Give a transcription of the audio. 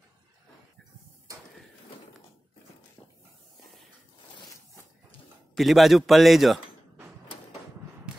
પેલી બાજુ ઉપર લઈ જાઓ.